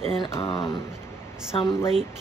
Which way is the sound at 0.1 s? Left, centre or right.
Centre.